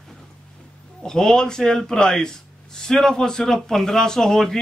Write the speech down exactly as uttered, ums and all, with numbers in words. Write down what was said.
Wholesale price सिर्फ और सिर्फ पंद्रह सौ होगी।